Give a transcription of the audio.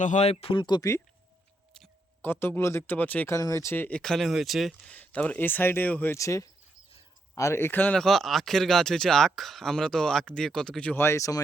হয় ফুলকপি কতগুলো দেখতে পাচ্ছ, এখানে হয়েছে, এখানে হয়েছে, তারপর এ সাইডেও হয়েছে। আর এখানে দেখো আখের গাছ হয়েছে, আখ। আমরা তো আখ দিয়ে কত কিছু হয় এই সময়।